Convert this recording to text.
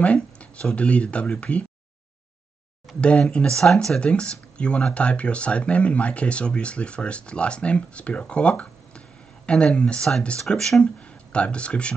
Domain, so delete the WP. Then in the site settings, you want to type your site name. In my case, obviously first last name, Spiro Kovac. And then in the site description, type description.